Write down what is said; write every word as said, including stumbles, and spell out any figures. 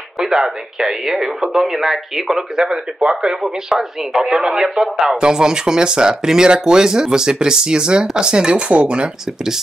Cuidado, hein, que aí eu vou dominar aqui. Quando eu quiser fazer pipoca, eu vou vir sozinho. Autonomia total. Então vamos começar. Primeira coisa, você precisa acender o fogo, né? Você precisa.